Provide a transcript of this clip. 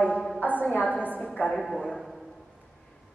Ha sognato di spiccare il volo.